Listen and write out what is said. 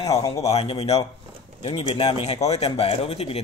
Họ không có bảo hành cho mình đâu. Giống như Việt Nam mình hay có cái tem bể đối với thiết bị điện.